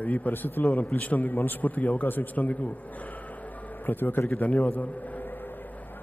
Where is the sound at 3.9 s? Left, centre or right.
Left.